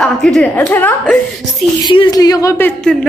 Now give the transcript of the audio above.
आके जो आया था ना, सीरियसली यहाँ पे इतना।